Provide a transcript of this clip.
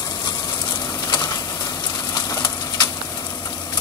(no speech)